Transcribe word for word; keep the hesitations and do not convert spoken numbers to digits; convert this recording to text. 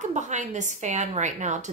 Behind this fan right now to